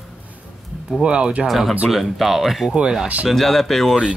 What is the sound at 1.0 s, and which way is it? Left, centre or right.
Speech, right.